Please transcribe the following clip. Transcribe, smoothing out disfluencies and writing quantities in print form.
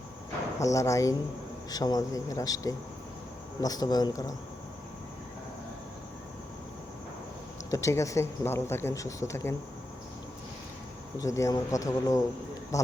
আল্লাহর আইন সমাজে, রাষ্ট্রে বাস্তবায়ন করা। তো ঠিক আছে, ভালো থাকেন, সুস্থ থাকেন। যদি আমার কথাগুলো ভালো।